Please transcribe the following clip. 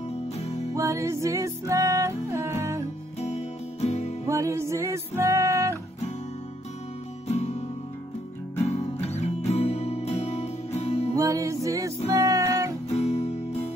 What is this love? What is this love? What is this love?